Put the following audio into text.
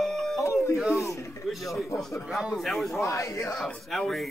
Holy good shit. That was hard. That was.